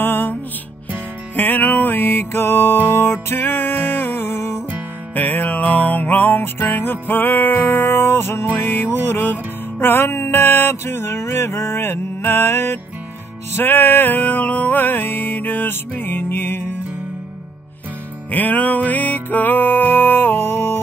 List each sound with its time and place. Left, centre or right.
0.0 s music: left
5.1 s music: left
18.3 s music: left